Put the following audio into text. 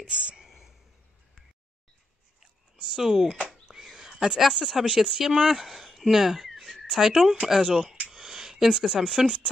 So, als erstes habe ich jetzt hier mal eine Zeitung, also insgesamt 5